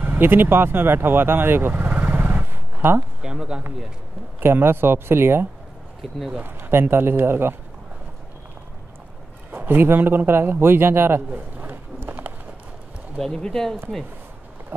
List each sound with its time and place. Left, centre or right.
0.0 s speech: right
3.2 s speech: centre
4.4 s a man's voice: right
9.5 s a man's voice: right
11.2 s a sound: right
13.2 s speech: centre